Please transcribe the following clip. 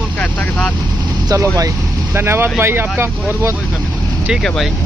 कहता के साथ। चलो भाई, धन्यवाद भाई आपका बहुत बहुत। ठीक है भाई।